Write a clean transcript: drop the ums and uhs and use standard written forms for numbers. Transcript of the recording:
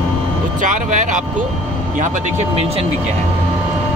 तो 4 वायर आपको यहाँ पर देखिए मेंशन भी किया है।